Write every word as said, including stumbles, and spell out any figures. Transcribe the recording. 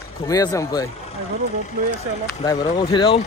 ঘুমাই আছে সম্পাই। ড্ৰাইভাৰক উঠি দিওঁ।